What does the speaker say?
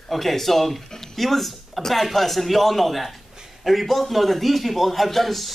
Okay, so he was a bad person, we all know that. And we both know that these people have done